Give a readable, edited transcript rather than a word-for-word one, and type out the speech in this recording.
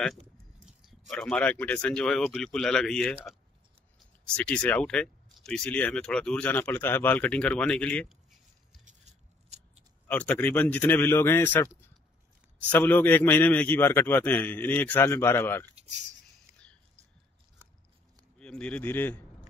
और हमारा एकोमोडेशन जो है वो बिल्कुल अलग ही है, सिटी से आउट है, तो इसीलिए हमें थोड़ा दूर जाना पड़ता है बाल कटिंग करवाने के लिए। और तकरीबन जितने भी लोग हैं सब लोग एक महीने में एक ही बार कटवाते हैं, यानी एक साल में 12 बार। हम धीरे धीरे।